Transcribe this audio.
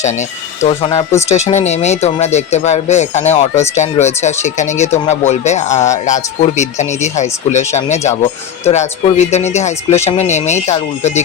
তো সোনারপুর স্টেশনে নেমেই তোমরা দেখতে পারবে এখানে অটো স্ট্যান্ড রয়েছে, আর সেখানে গিয়ে তোমরা বলবে রাজপুর বিদ্যানিধি হাই স্কুলের সামনে যাব। তো রাজপুর বিদ্যানিধি হাই স্কুলের সামনে নেমেই তার উল্টো দিক।